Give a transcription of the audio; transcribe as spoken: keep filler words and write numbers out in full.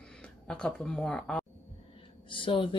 a couple more hours. So